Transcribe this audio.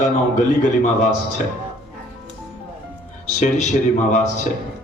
ગલી ગલીમાં વાસ છે, શેરી શેરીમાં વાસ છે.